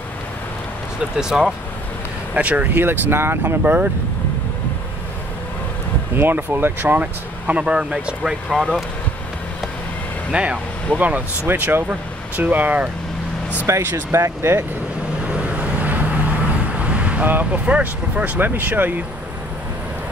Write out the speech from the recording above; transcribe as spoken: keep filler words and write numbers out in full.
Slip this off. That's your Helix nine Humminbird. Wonderful electronics. Humminbird makes great product. Now, we're gonna switch over to our spacious back deck. Uh, but first, but first, let me show you.